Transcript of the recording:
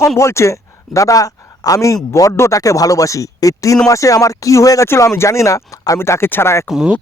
তখন বলছে, দাদা আমি বড্ড তাকে ভালোবাসি, এই 3 মাসে আমার কি হয়ে গেছিলো আমি জানি না, আমি তাকে ছাড়া এক মুহূর্ত।